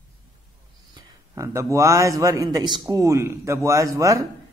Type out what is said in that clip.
The boys were in the school. The boys were